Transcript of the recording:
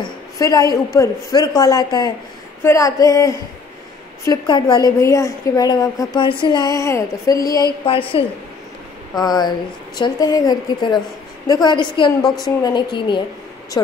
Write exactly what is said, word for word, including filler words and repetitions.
फिर आई ऊपर, फिर कॉल आता है, फिर आते हैं फ्लिपकार्ट वाले भैया कि मैडम आपका पार्सल आया है। तो फिर लिया एक पार्सल और चलते हैं घर की तरफ। देखो यार, इसकी अनबॉक्सिंग मैंने की नहीं है।